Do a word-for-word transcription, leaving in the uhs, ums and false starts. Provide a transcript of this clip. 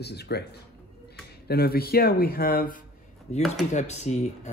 This is great. Then over here we have the U S B Type C.